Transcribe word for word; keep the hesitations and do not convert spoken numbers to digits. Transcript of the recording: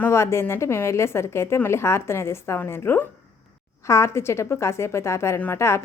అమ్మవారిది ఏంటంటే మేము వెళ్ళేసరికి అయితే మళ్ళీ హారతి అనేది ఇస్తా ఉన్నారు. హారతి ఇచ్చేటప్పుడు కాసేపు అయితే ఆపారనమాట.